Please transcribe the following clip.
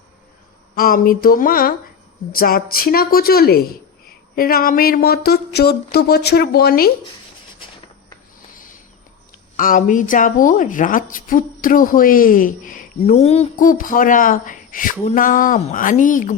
আমি তো মা যাচ্ছি না গো চলে রামের মতো 14 বছর বনে। আমি যাব রাজপুত্র হয়ে, নৌকো ভরা সোনা মানিক।